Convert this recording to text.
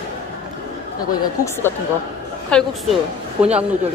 그리고 이거 국수 같은 거, 칼국수, 곤약 누들.